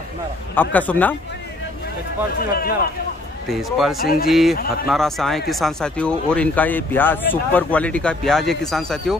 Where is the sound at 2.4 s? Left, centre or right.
Left.